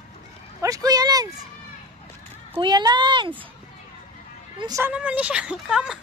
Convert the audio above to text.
Where's Kuya Lance? Kuya Lance! Unsa naman ni siya? Come.